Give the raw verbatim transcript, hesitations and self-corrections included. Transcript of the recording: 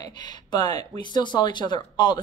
But we still saw each other all the